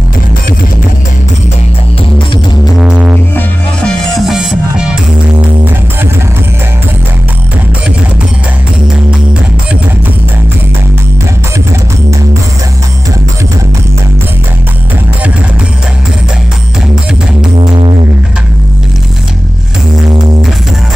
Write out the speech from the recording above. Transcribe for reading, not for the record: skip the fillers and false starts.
(no speech)